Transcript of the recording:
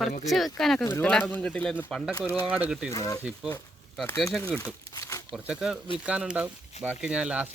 കുറച്ച് വിൽക്കാനൊക്കെ കിട്ടും. ഒരുപാടൊന്നും കിട്ടില്ലായിരുന്നു. പണ്ടൊക്കെ ഒരുപാട് കിട്ടിയിരുന്നു. പക്ഷെ ഇപ്പോൾ അത്യാവശ്യമൊക്കെ കിട്ടും. കുറച്ചൊക്കെ വിൽക്കാനുണ്ടാവും. ബാക്കി ഞാൻ ലാസ്റ്റ്.